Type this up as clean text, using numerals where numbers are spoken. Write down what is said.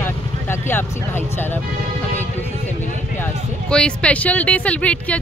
ताकि आपसी भाईचारा बढ़े, हम एक दूसरे से मिलें प्यार से। कोई special day celebrate किया?